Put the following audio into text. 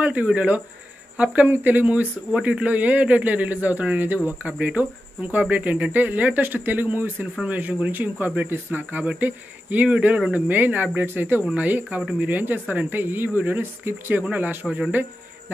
వీడియోలో upcoming Telugu movies ఓటీటీలో ఏ ఏ డేట్లో రిలీజ్ అవుతున్నాయి అనేది ఒక అప్డేటు. ఇంకో అప్డేట్ ఏంటంటే latest Telugu movies information గురించి ఇంకో అప్డేట్ ఇస్తున్నా. కాబట్టి ఈ వీడియోలో రెండు మెయిన్ అప్డేట్స్ అయితే ఉన్నాయి. కాబట్టి మీరు ఏం చేస్తారంటే ఈ వీడియోని స్కిప్ చేయకుండా లాస్ట్ వరకు చూడండి.